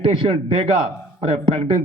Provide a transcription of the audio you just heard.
డేగా మరి ప్రకటించారు.